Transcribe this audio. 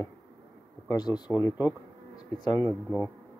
У каждого свой леток, специальное дно.